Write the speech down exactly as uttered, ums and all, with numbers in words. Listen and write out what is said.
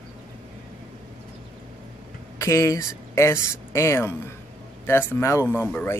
K S M. That's the model number right.